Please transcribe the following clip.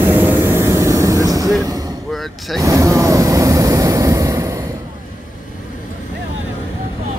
This is it. We're taking off.